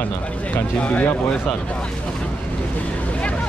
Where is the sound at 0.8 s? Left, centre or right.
Left.